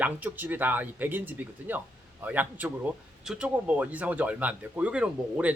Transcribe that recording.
양쪽 집이 다 이 백인 집이거든요. 양쪽으로. 저쪽은 뭐 이사 온 지 얼마 안 됐고 여기는 뭐 오래.